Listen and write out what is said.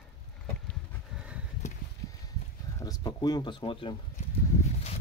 Распакуем, посмотрим.